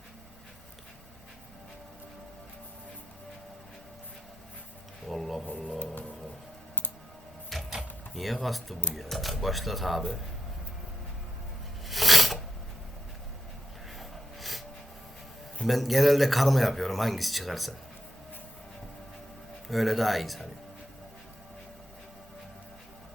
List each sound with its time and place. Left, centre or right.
5.0 s speech: centre
5.8 s music: left
7.5 s music: centre
8.1 s speech: centre
11.9 s filing: centre
14.0 s a sound: centre
15.6 s speech: centre
19.6 s speech: centre